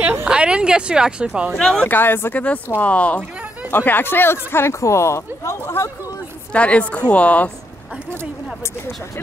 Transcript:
I didn't get you actually falling down. Guys, look at this wall. Okay, actually it looks kind of cool. How cool is this? That is cool. I thought they even have the construction.